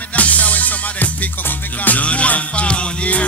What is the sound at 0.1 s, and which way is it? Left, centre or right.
Music, left.